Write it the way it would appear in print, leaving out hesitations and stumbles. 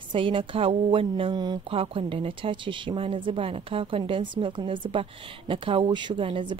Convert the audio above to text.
Sai na kawo wannan kwakwan da na tace, shi ma na zuba, na kawo condensed milk na zuba, na kawo sugar na zuba.